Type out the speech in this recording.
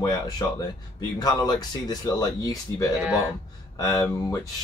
Way out of shot there, but you can kind of like see this little like yeasty bit at the bottom, which